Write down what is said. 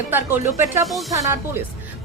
গ্রেপ্তার করল পেট্রাপোল থানার পুলিশ।